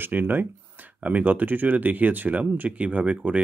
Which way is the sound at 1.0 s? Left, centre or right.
Right.